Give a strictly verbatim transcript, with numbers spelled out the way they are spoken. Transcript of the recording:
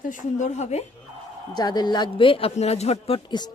তো সুন্দর হবে, যাদের লাগবে আপনারা ঝটপট।